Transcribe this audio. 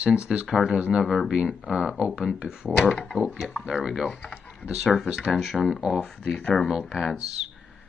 Since this card has never been opened before, oh yeah, there we go. The surface tension of the thermal pads.